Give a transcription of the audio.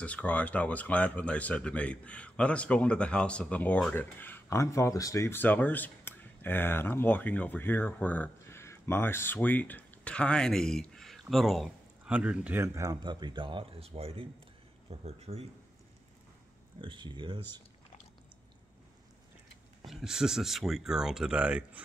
Jesus Christ, I was glad when they said to me, let us go into the house of the Lord. And I'm Father Steve Sellers, and I'm walking over here where my sweet, tiny little 110-pound puppy Dot is waiting for her treat. There she is. This is a sweet girl today.